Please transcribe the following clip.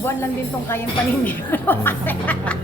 Buwan lang din tong kayang panindigan.